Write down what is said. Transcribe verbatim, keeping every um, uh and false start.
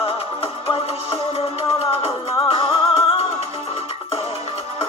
What we should have known all along. Yeah.